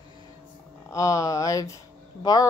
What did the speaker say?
I've borrowed.